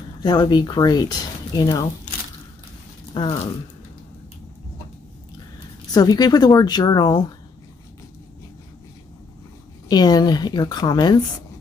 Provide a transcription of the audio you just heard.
That would be great, you know. So if you could put the word journal in your comments.